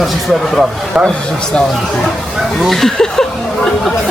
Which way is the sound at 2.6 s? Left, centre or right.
Centre.